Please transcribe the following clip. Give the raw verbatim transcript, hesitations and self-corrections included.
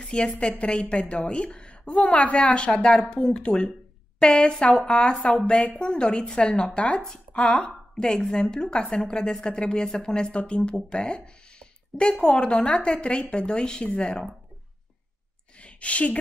Este trei pe doi. Vom avea așadar punctul P sau A sau B, cum doriți să-l notați, A, de exemplu, ca să nu credeți că trebuie să puneți tot timpul P, de coordonate trei pe doi și zero. Și